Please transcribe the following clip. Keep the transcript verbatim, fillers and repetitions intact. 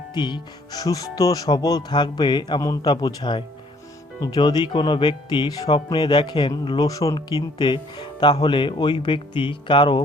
ব্যক্তি সুস্থ সবল থাকবে এমনটা বোঝায়। যদি কোনো ব্যক্তি স্বপ্নে দেখেন লোশন কিনতে, তাহলে ওই ব্যক্তি কারো।